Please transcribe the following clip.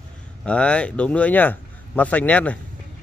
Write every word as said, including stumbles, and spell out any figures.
Đấy, đốm lưỡi nhá. Mắt xanh nét này.